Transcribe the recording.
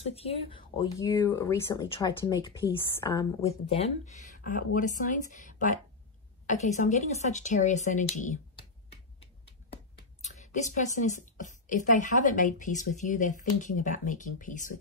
With you, or you recently tried to make peace with them, water signs. But okay, so I'm getting a Sagittarius energy. This person is, if they haven't made peace with you, they're thinking about making peace with